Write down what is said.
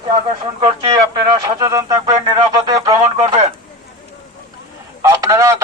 আকর্ষণ করছি, আপনারা সচেতন থাকবেন, নিরাপদে ভ্রমণ করবেন। আপনারা।